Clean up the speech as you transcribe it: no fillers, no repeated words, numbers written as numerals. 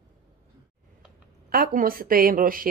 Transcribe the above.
Acum o să tăiem roșie.